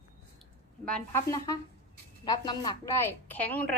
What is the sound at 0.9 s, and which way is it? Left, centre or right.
A woman's voice, centre.